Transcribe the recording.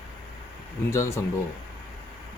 운전성도.